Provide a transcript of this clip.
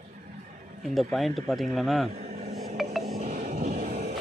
இந்த பாயிண்ட்டு பார்த்தீங்களன்னா.